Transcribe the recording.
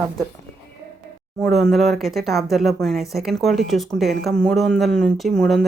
Top ధర 300 వరకు అయితే టాప్ ధరలో పోయినాయి. సెకండ్ క్వాలిటీ చూసుకుంటే కనుక 300 నుంచి మూడు వందల.